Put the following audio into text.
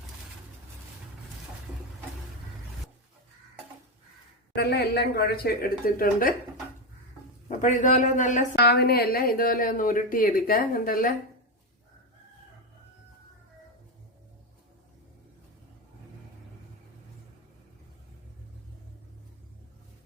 എല്ലാം കുഴച്ച് എടുത്തിട്ടുണ്ട്. അപ്പോൾ ഇതുപോലെ നല്ല സാവനയല്ല ഇതുപോലെ ഒന്ന് ഉരുട്ടിയെടുക്കാം. കണ്ടല്ലേ?